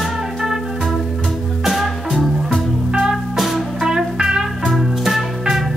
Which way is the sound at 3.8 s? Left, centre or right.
Centre.